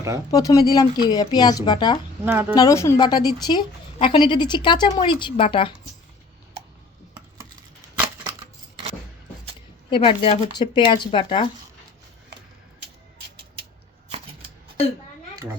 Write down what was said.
প্রথমে দিলাম কি পেঁয়াজ বাটা, না রসুন বাটা দিচ্ছি। এখন এটা দিচ্ছি কাঁচামরিচ বাটা। এবার দেওয়া হচ্ছে পেঁয়াজ বাটা।